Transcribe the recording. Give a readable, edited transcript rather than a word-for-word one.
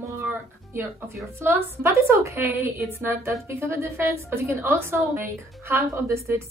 more of your floss, but it's okay, it's not that big of a difference. But you can also make half of the stitch.